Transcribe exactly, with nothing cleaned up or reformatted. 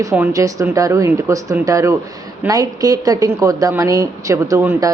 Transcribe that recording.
Phone చేస్తుంటారు, ఇంటికి వస్తుంటారు. Night cake cutting కోద్దామని చెబుతూ ఉంటారు.